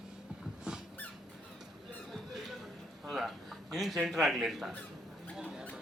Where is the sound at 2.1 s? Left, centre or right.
Centre.